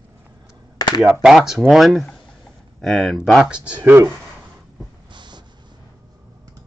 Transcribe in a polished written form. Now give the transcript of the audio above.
We got box 1 and box 2.